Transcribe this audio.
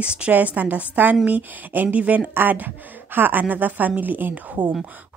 Stressed, understand me, and even add her another family and home.